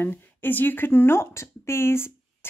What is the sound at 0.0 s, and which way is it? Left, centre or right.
Speech, left.